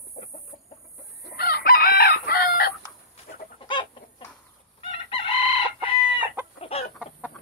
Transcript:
(no speech)